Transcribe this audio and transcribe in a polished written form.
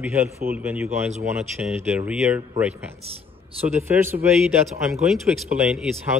Be helpful when you guys want to change the rear brake pads. So the first way that I'm going to explain is how